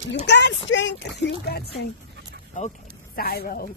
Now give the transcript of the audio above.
You got strength. You got strength. Okay, Silo.